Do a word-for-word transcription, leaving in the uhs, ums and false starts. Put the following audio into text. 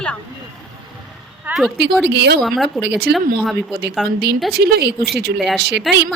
শক্তিগড় গিয়েও আমরা পড়ে গেছিলাম মহাবিপদে, কারণ দিনটা ছিল একুশে জুলাই আর সেটাই।